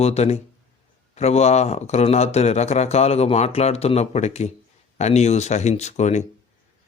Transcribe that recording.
పోతని ప్రభువా, ఒకరు నాతో రకరకాలుగా మాట్లాడుతున్నప్పటికీ అన్నీ సహించుకొని.